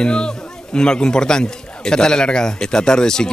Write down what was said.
Un marco importante. Ya está la largada. Esta tarde, si